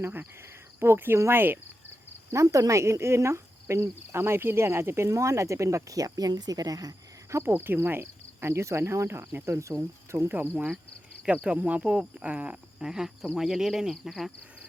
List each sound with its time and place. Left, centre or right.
0.0 s speech: right
1.2 s cricket: right
2.3 s speech: right
7.5 s cricket: right
10.2 s cricket: right
11.4 s speech: centre